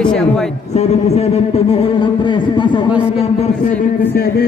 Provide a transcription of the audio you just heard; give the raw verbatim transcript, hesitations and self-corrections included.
Ang white. seventy-seven, pumukol ng tres. Pasok ng number seventy-seven.